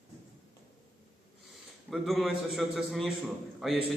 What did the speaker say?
Ви думаєте, що це смішно, а я ще